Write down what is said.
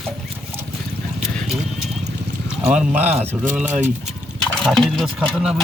আমার মা ছোটবেলায় ওই খাসির গোস খাতো না।